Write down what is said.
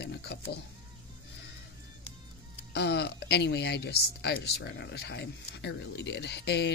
A couple. Anyway, I just ran out of time. I really did.